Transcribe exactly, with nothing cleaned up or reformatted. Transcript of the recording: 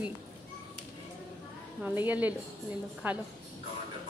हाँ भैया ले लो ले लो, खा लो।